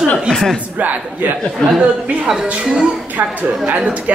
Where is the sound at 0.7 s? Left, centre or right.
Right.